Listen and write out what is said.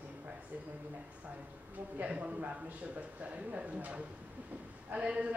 Impressive, maybe next time. We'll get one in Radnorshire, but you never know. And then there's